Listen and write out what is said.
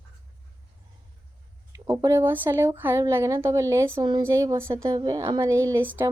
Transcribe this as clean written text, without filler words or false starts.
ওপরে বসালেও খারাপ লাগে না, তবে লেস অনুযায়ী বসাতে হবে। আমার এই লেসটা।